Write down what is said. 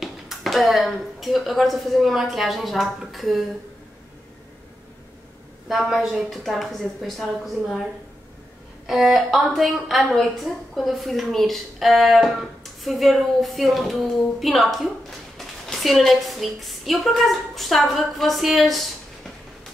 Agora estou a fazer a minha maquilhagem já porque dá-me mais jeito de estar a fazer depois de estar a cozinhar. Ontem à noite, quando eu fui dormir, fui ver o filme do Pinóquio, que saiu na Netflix, e eu por acaso gostava que vocês